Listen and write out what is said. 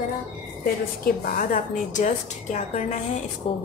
फिर उसके बाद आपने जस्ट क्या करना है, इसको।